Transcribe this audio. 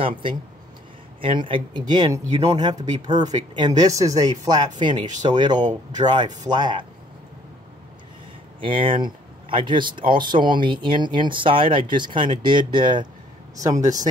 Something. And again, you don't have to be perfect. And this is a flat finish, so it'll dry flat. And I just also on the inside, I just kind of did some of the same.